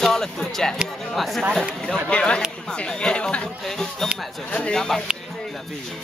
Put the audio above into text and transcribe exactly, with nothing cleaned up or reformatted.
Do là tuổi trẻ nhưng mà sự thật thì đâu có thế, mà mẹ đâu có muốn thế, tóc mẹ giờ cũng đã bạc là vì.